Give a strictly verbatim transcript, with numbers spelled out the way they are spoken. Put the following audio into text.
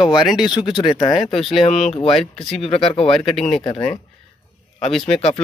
Warranty issue कुछ रहता है, तो इसलिए हम वायर किसी भी प्रकार का वायर कटिंग नहीं कर रहे हैं। अब इसमें कपलर।